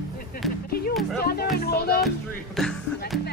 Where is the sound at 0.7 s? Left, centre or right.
Left.